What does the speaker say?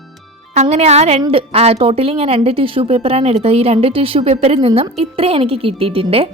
അങ്ങനെ ആ ടോട്ടലി ഞാൻ 2 ടിഷ്യൂ പേപ്പറാണ് എടുത്തത്. ഈ 2 ടിഷ്യൂ പേപ്പറിൽ നിന്നും ഇത്രയും എനിക്ക് കിട്ടിയിട്ടുണ്ട്.